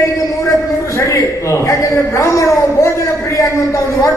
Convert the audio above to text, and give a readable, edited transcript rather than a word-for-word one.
ಇದು 100ಕ್ಕೆ 100 ಸರಿ. ಯಾಕಂದ್ರೆ ಬ್ರಾಹ್ಮಣ ಭೋಜನ ಪ್ರಿಯ ಅನ್ನುವಂತ ಒಂದು.